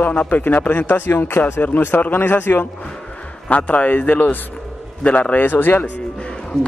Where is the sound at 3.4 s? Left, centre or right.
Left.